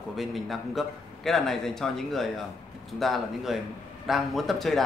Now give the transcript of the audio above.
Của bên mình đang cung cấp. Cái đàn này dành cho những người chúng ta là những người đang muốn tập chơi đàn.